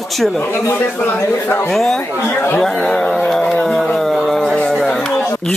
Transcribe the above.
Chillen. Ik moet even langs mevrouw. Hè? Ja. Je